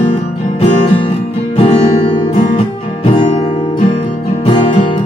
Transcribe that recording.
(no speech)